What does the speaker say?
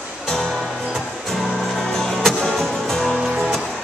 (no speech)